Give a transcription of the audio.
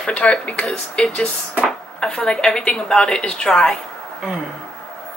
For Tarte because it just, I feel like everything about it is dry.